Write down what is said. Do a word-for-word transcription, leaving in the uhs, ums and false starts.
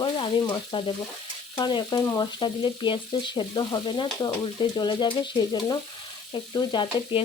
আমি মশলা দেবো, কারণ এখন মশলা দিলে পেঁয়াজটা সেদ্ধ হবে না, তো উল্টে জ্বলে যাবে। সেই জন্য একটু যাতে পেঁয়াজ।